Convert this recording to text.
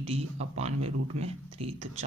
D अपान में root में 3। तो